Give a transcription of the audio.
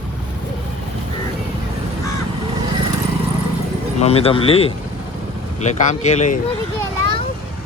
Mummy दमली, लय काम केलंय. घरी गेला.